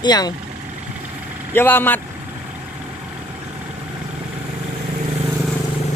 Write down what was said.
อีหยัง อย่าว่ามัด